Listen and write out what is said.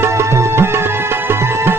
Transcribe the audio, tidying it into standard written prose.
(no speech)